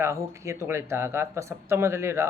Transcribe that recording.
ರಾಹು ಕೇತುಗಳಿದ್ದಾಗ ಅಥವಾ ಸಪ್ತಮದಲ್ಲಿ.